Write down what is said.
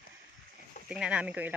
Tingnan namin kung ilang.